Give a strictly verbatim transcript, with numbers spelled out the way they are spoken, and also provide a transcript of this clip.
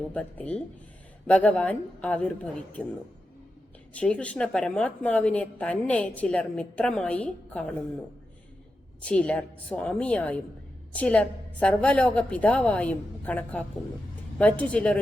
രൂപത്തിൽ ഭഗവാൻ ആവിർഭവിക്കുന്നു. ശ്രീകൃഷ്ണ പരമാത്മാവിനെ തന്നെ ചിലർ മിത്രമായി കാണുന്നു, ചിലർ സ്വാമിയായും ചിലർ സർവലോക പിതാവായും കണക്കാക്കുന്നു. മറ്റു ചിലർ.